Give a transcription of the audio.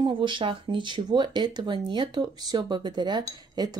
В ушах, ничего этого нету, все благодаря этому.